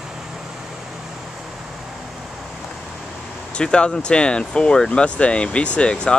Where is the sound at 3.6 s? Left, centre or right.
Centre.